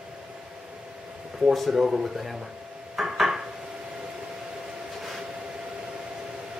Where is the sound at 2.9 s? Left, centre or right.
Centre.